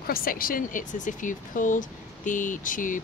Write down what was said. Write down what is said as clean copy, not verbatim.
Cross section, it's as if you've pulled the tube.